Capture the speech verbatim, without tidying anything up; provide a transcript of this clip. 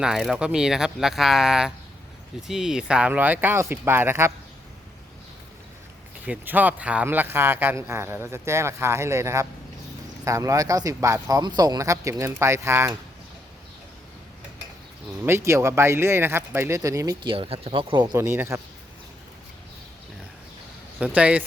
หน่ายเราก็มีนะครับ ราคา อยู่ที่ สามร้อยเก้าสิบ บาทนะครับ เห็นชอบถามราคากันอ่าเดี๋ยวเราจะแจ้งราคาให้เลยนะครับ สามร้อยเก้าสิบ บาทพร้อมส่งนะครับ เก็บเงินปลายทาง ไม่เกี่ยวกับใบเลื่อยนะครับ ใบเลื่อยตัวนี้ไม่เกี่ยวนะครับ เฉพาะโครงตัวนี้นะครับ สนใจ